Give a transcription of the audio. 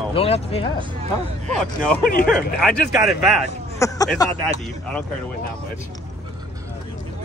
You only have to pay half. Huh? Fuck no. I just got it back. It's not that deep. I don't care to win that much.